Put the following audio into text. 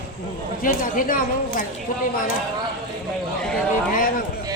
อาทิตย์หน้ามันต้องใส่ชุดนี้มานะ จะมีแพ้บ้าง